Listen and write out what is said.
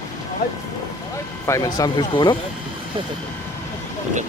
Fireman Sam, who's going up.